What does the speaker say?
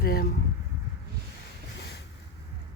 Беремо.